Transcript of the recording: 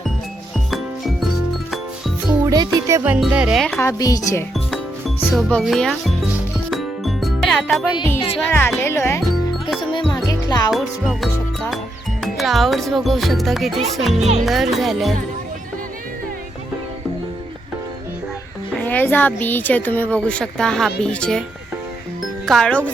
पुढे तिथे बंदर आहे, हा बीच आहे. सो बघूया. तर आता आपण बीचवर आलेलो आहे. तर तुम्ही मागे क्लाउड्स बघू शकता, क्लाउड्स बघू शकता, किती सुंदर झाले. आणि हा बीच आहे, तुम्ही बघू शकता, हा बीच आहे. काळोख.